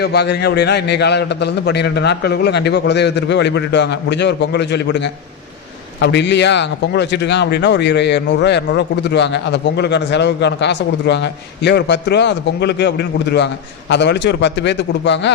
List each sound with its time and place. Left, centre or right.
0.0 s a man's voice: left